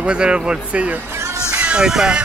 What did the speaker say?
Puse en el bolsillo. Ahí está.